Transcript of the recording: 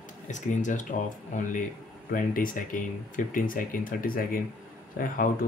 Screen just off only 20 second, 15 second, 30 second. So how to